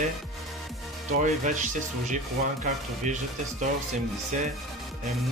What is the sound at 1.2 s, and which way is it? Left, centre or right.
Speech, right.